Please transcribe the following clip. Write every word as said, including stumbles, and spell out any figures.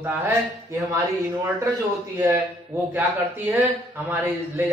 है कि हमारी इन्वर्टर जो होती है वो क्या करती है, हमारे ले।